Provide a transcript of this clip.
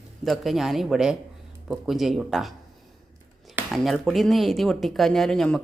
ഇതൊക്കെ ഞാൻ ഇവിടെ വെക്കും ചെയ്യും കേട്ടോ. മഞ്ഞൾപ്പൊടി എന്ന് എഴുതി ഒട്ടിക്കഴിഞ്ഞാലും നമുക്ക്.